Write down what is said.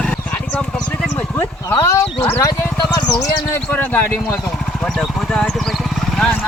ગાડી કામ કમ્પ્લીટ જ મજબૂત. હા, ઘૂઘરા જેવી તમારે જોવું નહીં પડે ગાડીમાં તો. પણ ડખો તો આવે તો પછી. ના ના.